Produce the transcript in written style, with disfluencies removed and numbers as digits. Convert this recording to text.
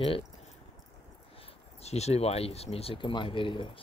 Hear it? It's usually why I use music in my videos.